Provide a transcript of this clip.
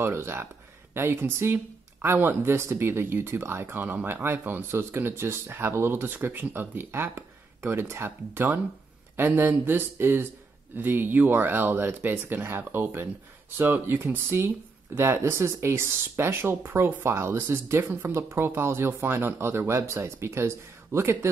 Photos app. Now you can see I want this to be the YouTube icon on my iPhone, so it's going to just have a little description of the app. Go ahead and tap done. And then this is the URL that it's basically going to have open. So you can see that this is a special profile. This is different from the profiles you'll find on other websites because look at this.